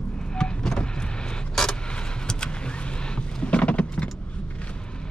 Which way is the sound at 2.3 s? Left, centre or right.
Centre.